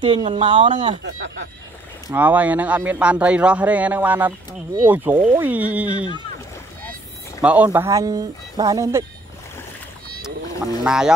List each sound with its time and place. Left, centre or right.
0.0 s speech: centre
1.0 s speech: right
2.0 s speech: centre
7.4 s speech: centre
10.8 s speech: centre